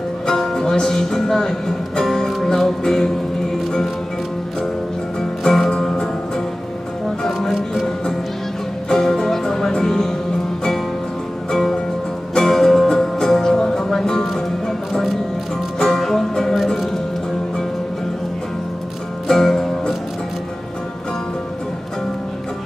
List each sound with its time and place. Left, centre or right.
0.3 s music: centre
5.4 s music: centre
12.4 s music: centre
15.8 s music: centre
19.2 s music: centre